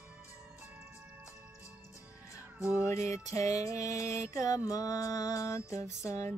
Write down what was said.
Would it take a month of sun?